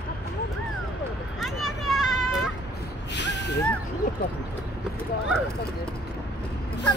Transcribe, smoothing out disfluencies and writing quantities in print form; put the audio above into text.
안녕하세요.